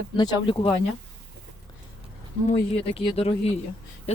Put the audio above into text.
Почав лікування. Мої такі дорогі. Я